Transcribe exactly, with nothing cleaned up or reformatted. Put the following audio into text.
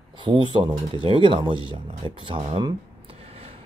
구 써놓으면 되죠. 이게 나머지잖아. 에프 삼.